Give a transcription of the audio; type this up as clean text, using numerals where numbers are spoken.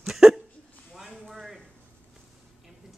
One word.